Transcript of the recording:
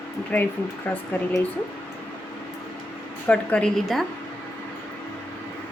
Dry fruit crush કરી લઈશું. Cut કરી લીધા.